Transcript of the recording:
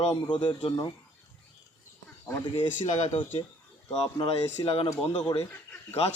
গরম রোদের জন্য আমাদেরকে এসি লাগাতে হচ্ছে। তো আপনারা এসি লাগানো বন্ধ করে গাছ।